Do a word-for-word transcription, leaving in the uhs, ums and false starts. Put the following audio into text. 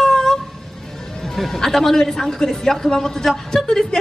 頭の上で三角ですよ、熊本城。ちょっとですね。